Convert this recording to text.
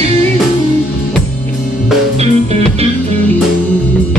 (no speech)